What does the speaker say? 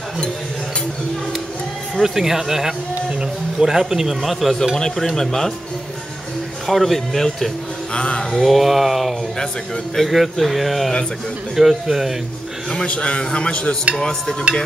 First thing that what happened in my mouth was that when I put it in my mouth, part of it melted. Ah. Wow. That's a good thing. A good thing, yeah. That's a good thing. Good thing. How much the scores that you get?